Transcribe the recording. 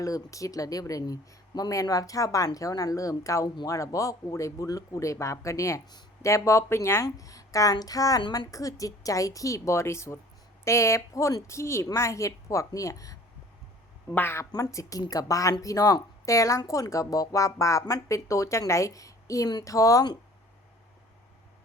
เริ่มคิดแล้วเด้บัดนี้ บ่แม่นว่าชาวบ้านแถวนั้นเริ่มเกาหัวแล้วบ่ กูได้บุญหรือกูได้บาปกันแน่ แต่บ่เป็นหยัง การทานมันคือจิตใจที่บริสุทธิ์ แต่คนที่มาเฮ็ดพวกเนี่ย บาปมันสิกินกบาลพี่น้อง แต่ลางคนก็บอกว่าบาปมันเป็นโตจั่งใด อิ่มท้อง